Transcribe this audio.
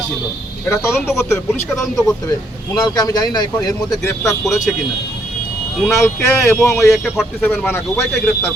ছিল, এটা তদন্ত করতে হবে, পুলিশকে তদন্ত করতে হবে। কুণালকে আমি জানি না এখন এর মধ্যে গ্রেপ্তার করেছে কিনা। কুণালকে এবং ওই AK-47 বানাকে উভয়কে গ্রেপ্তার।